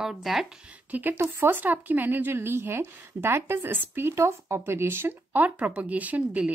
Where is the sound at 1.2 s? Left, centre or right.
Right.